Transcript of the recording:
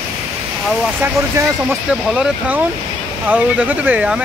ଆଉ ଆଶା କରୁଛେଁ ସମସ୍ତେ ଭଲରେ ଥାଉନ୍। ଆଉ ଦେଖୁଥିବେ ଆମେ।